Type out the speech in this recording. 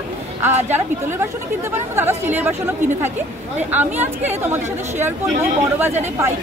আর যারা পিতলের বাসনও কিনতে পারে না তারা স্টিলের বাসনও কিনে থাকে। তাই আমি আজকে তোমাদের সাথে শেয়ার করবো বড়বাজারে।